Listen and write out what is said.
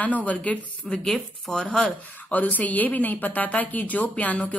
Were gift for her. और उसे ये भी नहीं पता था कि जो पियानो के।